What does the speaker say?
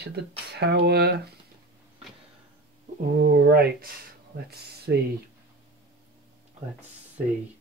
To the tower. All right, let's see. Let's see.